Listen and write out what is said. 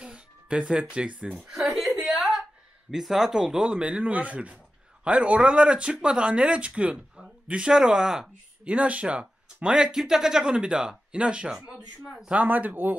Pes edeceksin. Hayır ya. Bir saat oldu oğlum, elin uyuşur. Hayır, oralara çıkma daha, nereye çıkıyorsun? Düşer o ha. İn aşağı. Manyak, kim takacak onu bir daha? İn aşağı. O düşmez. Tamam hadi o.